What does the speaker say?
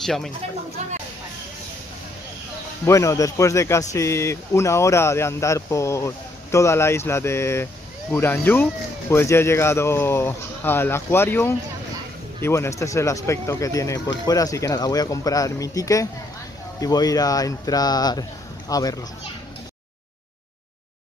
Xiaomin. Bueno, después de casi una hora de andar por toda la isla de Gurangyu, pues ya he llegado al acuario. Y bueno, este es el aspecto que tiene por fuera, así que nada, voy a comprar mi ticket y voy a ir a entrar a verlo.